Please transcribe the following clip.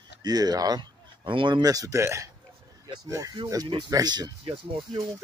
Yeah, I don't want to mess with that. You got some more fuel? That's perfection. You got some more fuel?